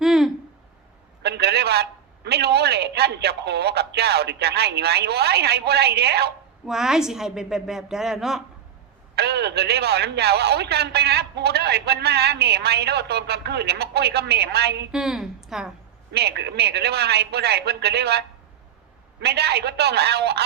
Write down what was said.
เพิ่นก็เลยว่า ไม่รู้แหละ ท่านจะขอกับเจ้าจะให้ไหม โอ้ย ให้บ่ได้แล้ว ว้าย สิให้แบบใดล่ะเนาะ เออ ก็เลยบอกนำย่าว่า โอ้ย สั่งไปหาปู่เด้อ ให้เพิ่นมาหาแม่ใหม่เด้อ ตอนกลางคืนเนี่ยมาคุยกับแม่ใหม่ ค่ะ แม่ก็เลยว่าให้บ่ได้ เพิ่นก็เลยว่า ไม่ได้ก็ต้องเอา เอ